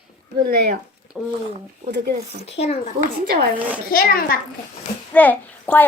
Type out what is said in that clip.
볼래요. 오, 어떻게 됐어? 계란 같아. 오, 진짜 말랑해. 계란 같아. 네, 과연.